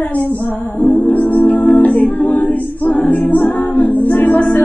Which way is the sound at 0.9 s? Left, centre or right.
Left.